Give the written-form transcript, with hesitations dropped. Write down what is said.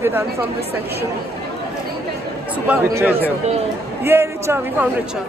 We're done from this section. Super hungry also. Yeah, Richa, we found Richa.